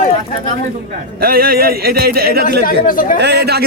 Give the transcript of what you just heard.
এই এই এই এটা এটা এটা দিলেন কে? এই এটা আগে।